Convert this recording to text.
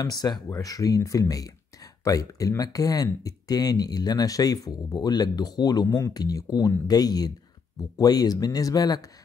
25%. طيب المكان التاني اللي أنا شايفه وبقول لك دخوله ممكن يكون جيد وكويس بالنسبة لك.